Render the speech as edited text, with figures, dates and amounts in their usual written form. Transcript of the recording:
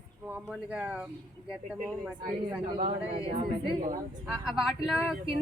మామూలుగా గెత్తము, మట్టి ఇవన్నీ కూడా వేసేసి వాటిలో కింద.